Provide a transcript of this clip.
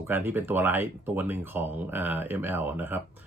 การที่เป็นตัวร้ายตัวหนึ่งของML นะครับ